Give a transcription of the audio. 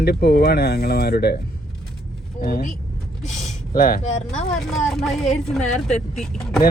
വേണ്ടി പോവാണ് ഞങ്ങളമാരുടെ അല്ലേ? വരണ വരണ വരണ വിചാരിച്ച് നേരത്തെ എത്തി.